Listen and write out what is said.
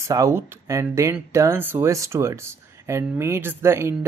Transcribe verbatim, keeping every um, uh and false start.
South and then turns westwards and meets the Indus.